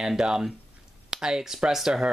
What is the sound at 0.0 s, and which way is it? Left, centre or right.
Speech, centre.